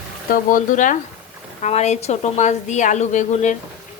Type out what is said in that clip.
তো বন্ধুরা, আমার এই ছোটো মাছ দিয়ে আলু বেগুনের।